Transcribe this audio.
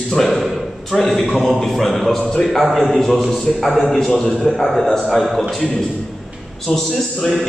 3. 3 is the common difference because 3 added gives us this, 3 added gives us this, 3 added, that's how it continues. So since 3